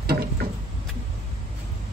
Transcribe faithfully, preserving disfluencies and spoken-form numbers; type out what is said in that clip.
(no speech)